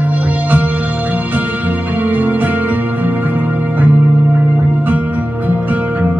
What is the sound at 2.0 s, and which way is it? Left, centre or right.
Music, right.